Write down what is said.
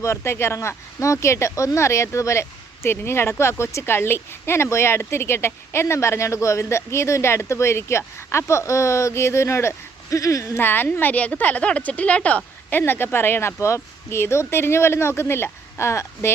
പുറത്തേക്ക് ഇറങ്ങുക. നോക്കിയിട്ട് ഒന്നും അറിയാത്തതുപോലെ തിരിഞ്ഞ് കിടക്കുക കൊച്ചു കള്ളി. ഞാൻ പോയി അടുത്തിരിക്കട്ടെ എന്നും പറഞ്ഞുകൊണ്ട് ഗോവിന്ദ് ഗീതുവിന്റെ അടുത്ത് പോയിരിക്കുക. അപ്പോൾ ഗീതുവിനോട് ഞാൻ മര്യാദക്ക് തല തുടച്ചിട്ടില്ല കേട്ടോ എന്നൊക്കെ പറയണം. അപ്പോൾ ഗീതു തിരിഞ്ഞു പോലും നോക്കുന്നില്ല. ദേ.